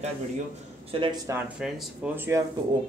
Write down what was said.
Video. So let's start friends. First you have to open.